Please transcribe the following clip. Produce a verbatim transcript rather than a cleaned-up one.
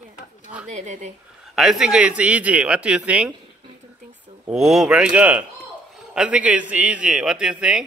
아, 네네네. I think it's easy. What do you think? I don't think so. Oh, very good. I think it's easy. What do you think?